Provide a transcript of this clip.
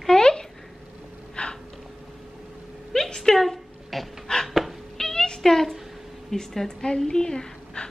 Hey? Wie is dat? Wie is dat? Is dat Alia?